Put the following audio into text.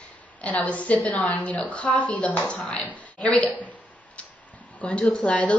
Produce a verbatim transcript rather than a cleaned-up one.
And I was sipping on, you know, coffee the whole time. Here we go. I'm going to apply the